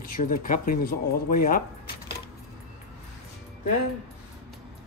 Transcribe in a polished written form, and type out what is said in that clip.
Make sure the coupling is all the way up. Then